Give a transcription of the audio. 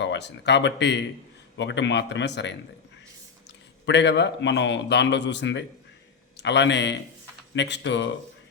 కావాల్సింది. కాబట్టి ఒకటి మాత్రమే సరైంది. ఇప్పుడే కదా మనం దానిలో చూసింది. అలానే నెక్స్ట్.